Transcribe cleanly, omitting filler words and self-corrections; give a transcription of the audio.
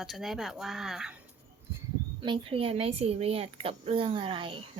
เราจะได้แบบว่า ไม่เครียดไม่ซีเรียสกับเรื่องอะไร